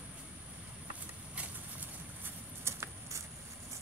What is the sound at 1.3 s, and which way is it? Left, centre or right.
Horse, right.